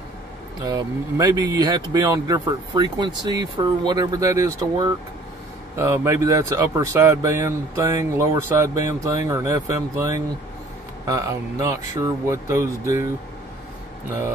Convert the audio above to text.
Maybe you have to be on a different frequency for whatever that is to work. Maybe that's an upper sideband thing, lower sideband thing, or an FM thing. I'm not sure what those do.